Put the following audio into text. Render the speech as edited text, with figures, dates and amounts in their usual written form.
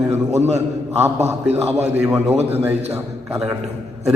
ഒന്ന്, ആബ പിതാവായ ദൈവം ലോകത്തെ നയിച്ച കാലഘട്ടം.